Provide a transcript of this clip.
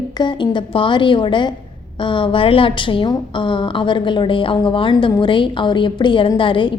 இந்த பாரியோட வரலாற்றையும் அவர்களுடைய அவங்க வாழ்ந்த முறை, அவர் எப்படி இறந்தார்.